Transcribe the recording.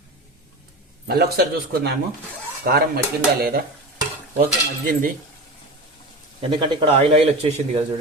మళ్ళీ ఒకసారి చూసుకుందాము కారం మగ్గిందా లేదా. ఓకే, మగ్గింది. ఎందుకంటే ఇక్కడ ఆయిల్ వచ్చేసింది కదా చూడండి.